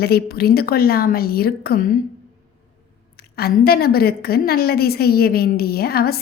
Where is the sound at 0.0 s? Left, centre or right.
Left.